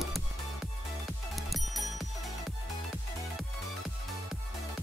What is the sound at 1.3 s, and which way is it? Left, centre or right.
Music, centre.